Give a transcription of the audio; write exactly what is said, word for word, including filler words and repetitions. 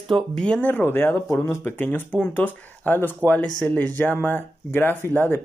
Esto viene rodeado por unos pequeños puntos a los cuales se les llama gráfila de.